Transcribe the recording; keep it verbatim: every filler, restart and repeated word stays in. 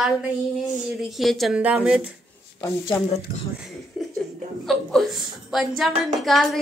रही हैं। ये देखिए चंदामृत, पंचामृत कहाँ पंचामृत निकाल रही।